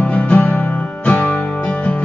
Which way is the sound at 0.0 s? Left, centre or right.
Left.